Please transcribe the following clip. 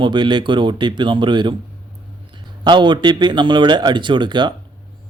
മൊബൈലിലേക്ക് ഒരു OTP number വരും. ആ OTP നമ്മളിവിടെ അടിച്ചു കൊടുക്കുക.